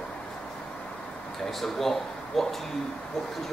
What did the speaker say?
Okay, so what could you